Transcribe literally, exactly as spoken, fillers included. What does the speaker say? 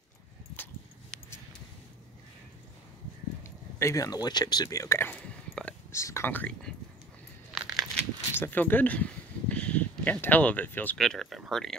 Maybe on the wood chips it'd be okay, but this is concrete. Does that feel good? Can't tell if it feels good or if I'm hurting it.